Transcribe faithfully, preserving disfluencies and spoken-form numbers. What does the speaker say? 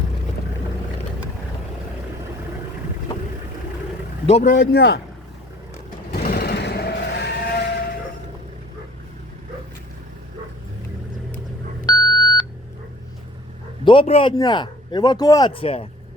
Доброго дня! Доброго дня! Евакуація!